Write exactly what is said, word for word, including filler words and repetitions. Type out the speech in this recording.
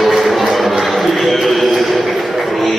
Three judges.